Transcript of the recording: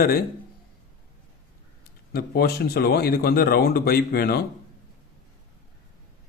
இந்த போஸ்ட்னு சொல்லுவோம். இதுக்கு வந்து ரவுண்டு பைப் வேணும்.